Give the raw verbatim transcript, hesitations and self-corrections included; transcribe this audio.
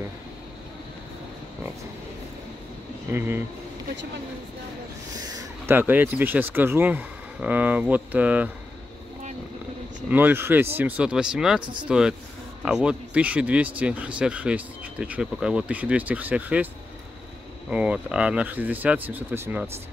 Вот. Угу. Почему они не сделали? Так, а я тебе сейчас скажу. А, вот ноль шесть семьсот восемнадцать стоит, а вот тысяча двести шестьдесят шесть. Что-то что я пока. Вот тысяча двести шестьдесят шесть. Вот, а на шестьдесят семьсот восемнадцать.